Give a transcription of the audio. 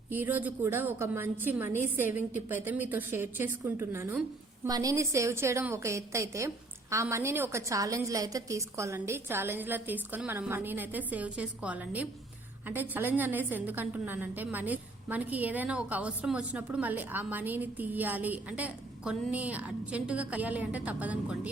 ఈరోజు కూడా ఒక మంచి money saving tip అయితే మీతో షేర్ చేసుకుంటున్నాను. మనీని సేవ్ చేయడం ఒక ఎత్తు అయితే, ఆ మనీని ఒక ఛాలెంజ్లో అయితే తీసుకోవాలండి. ఛాలెంజ్లో తీసుకొని మనం మనీని అయితే సేవ్ చేసుకోవాలండి. అంటే ఛాలెంజ్ అనేసి ఎందుకంటున్నానంటే, మనీ మనకి ఏదైనా ఒక అవసరం వచ్చినప్పుడు మళ్ళీ ఆ మనీని తీయాలి అంటే కొన్ని అర్జెంటుగా తీయాలి అంటే తప్పదనుకోండి.